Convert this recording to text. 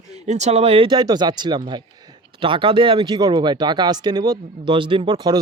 ইনশাল্লাহ ভাই, এইটাই তো চাচ্ছিলাম ভাই। টাকা দিয়ে আমি কি করবো ভাই? টাকা আজকে নেবো, 10 দিন পর খরচ।